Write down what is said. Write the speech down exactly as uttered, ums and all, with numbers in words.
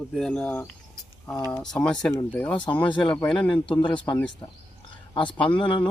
ఏదైనా ఆ, సమస్యలు ఉంటాయో ఆ సమస్యల పైన నేను తొందరగా స్పందిస్తాను. ఆ స్పందనను.